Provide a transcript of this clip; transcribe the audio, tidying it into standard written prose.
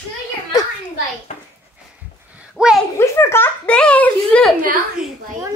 Choose your mountain bike. Wait, we forgot this. Choose your mountain bike.